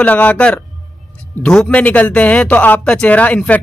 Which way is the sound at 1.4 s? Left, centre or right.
Centre.